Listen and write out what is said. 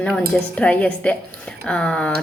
ಒಂದು just try ಅಷ್ಟೇ.